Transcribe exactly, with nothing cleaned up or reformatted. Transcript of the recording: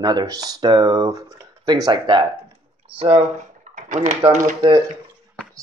Another stove, things like that. So when you're done with it,